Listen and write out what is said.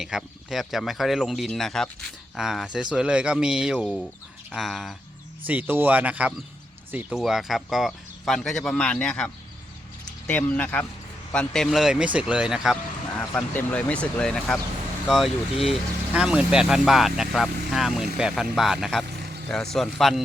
ครับแทบจะไม่ค่อยได้ลงดินนะครับ สวยๆเลยก็มีอยู่ สี่ตัวนะครับสี่ตัวครับก็ฟันก็จะประมาณเนี้ยครับ เต็มนะครับ ฟันเต็มเลยไม่สึกเลยนะครับฟันเต็มเลยไม่สึกเลยนะครับ ก็อยู่ที่ 58,000 บาทนะครับ58,000 บาทนะครับแต่ส่วนฟัน